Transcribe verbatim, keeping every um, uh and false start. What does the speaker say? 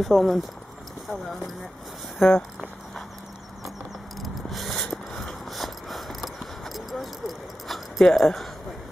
Filming. Hold on a minute. Yeah. Yeah.